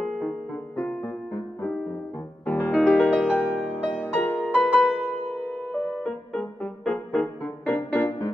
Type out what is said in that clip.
(no speech)